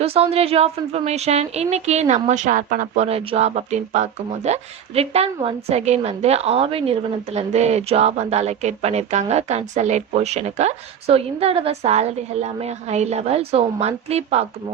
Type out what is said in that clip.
To Soundarya job information. இன்றைக்கி நம்ம share பண்ண போகிற ஜாப் அப்படின்னு பார்க்கும்போது, return once again வந்து ஆவி நிறுவனத்துலேருந்து ஜாப் வந்து அலோகேட் பண்ணியிருக்காங்க கன்சல்டேட் பொசிஷனுக்கு. ஸோ இந்த தடவை சேலரி எல்லாமே high level. So monthly பார்க்கும்போது.